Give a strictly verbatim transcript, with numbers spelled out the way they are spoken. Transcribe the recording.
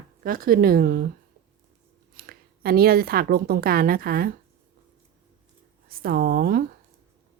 ก็คือหนึ่ง อันนี้เราจะถักลงตรงกลางนะคะ สอง